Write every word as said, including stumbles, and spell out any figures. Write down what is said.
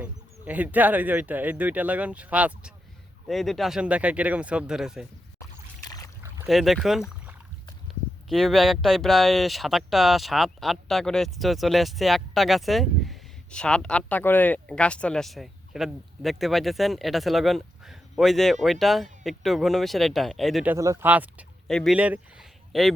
এইটা আর ওই যে ওইটা, এই দুইটা লগন ফার্স্ট। তো এই দুইটা আসন দেখায় কীরকম সব ধরেছে। তো এই দেখুন কীভাবে এক একটাই প্রায় সাত আটটা সাত আটটা করে চলে আসছে, একটা গাছে সাত আটটা করে গাছ চলে আসছে, সেটা দেখতে পাইতেছেন। এটা ছিল ওই যে ওইটা একটু ঘন বেশের, এটা এই দুইটা ছিল ফার্স্ট এই বিলের। এই।